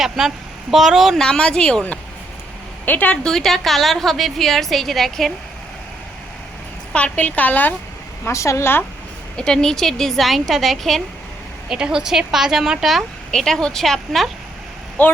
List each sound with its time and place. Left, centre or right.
0.0 s speech: centre
1.2 s speech: centre
2.8 s a woman's voice: left
3.2 s speech: centre
6.9 s a woman's voice: centre
8.3 s speech: left
9.4 s speech: centre
11.7 s speech: centre
15.0 s a woman's voice: left